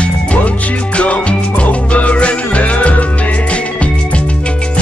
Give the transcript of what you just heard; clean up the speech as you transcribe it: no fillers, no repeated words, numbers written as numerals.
Won't you come over and love me?